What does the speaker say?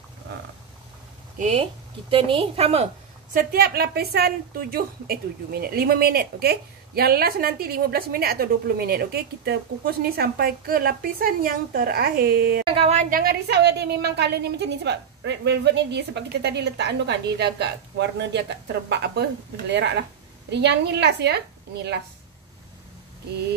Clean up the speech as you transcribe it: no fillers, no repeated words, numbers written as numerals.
Okey, kita ni sama. Setiap lapisan 7 minit, 5 minit, okey. Yang last nanti 15 minit atau 20 minit, okey. Kita kukus ni sampai ke lapisan yang terakhir. Kawan, jangan risau ya, dia memang color ni macam ni sebab red velvet ni dia sebab kita tadi letak anu kan, dia dah agak warna dia agak terbak apa, berselerak lah. Jadi yang ni last ya. Ini last. Okey.